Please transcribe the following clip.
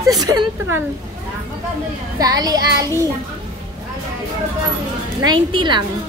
Sa Central. Sa Ali-Ali. 90 lang.